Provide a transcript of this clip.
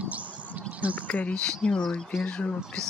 От коричневого, бежевого песка.